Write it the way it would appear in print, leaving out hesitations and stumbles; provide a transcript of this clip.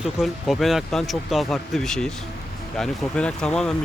Stockholm, Kopenhag'dan çok daha farklı bir şehir. Yani Kopenhag tamamen bir